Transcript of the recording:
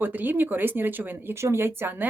потрібні корисні речовини. Якщо яйця не